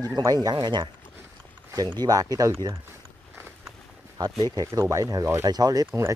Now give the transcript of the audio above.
Dính có mấy con rắn cả nhà, chừng ký 3 ký 4 gì đó. Hết biết thiệt cái tu bảy này rồi lại xóa clip không để.